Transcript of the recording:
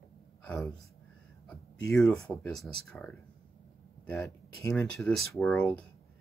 Of a beautiful business card that came into this world.